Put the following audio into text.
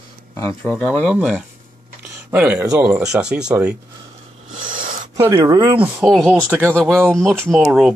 And program it on there. Anyway, it was all about the chassis, sorry. Plenty of room, all holds together well, much more robust.